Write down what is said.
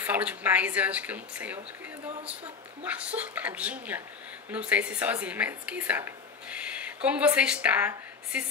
Falo demais, eu acho que eu não sei, eu acho que eu ia dar uma surtadinha. Não sei se sozinha, mas quem sabe. Como você está? Se